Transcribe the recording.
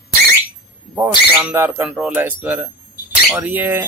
बहुत शानदार कंट्रोल है इस पर। और ये।